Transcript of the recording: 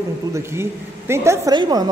Com tudo aqui. Tem até freio, mano.